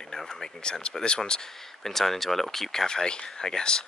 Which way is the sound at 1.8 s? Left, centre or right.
Centre.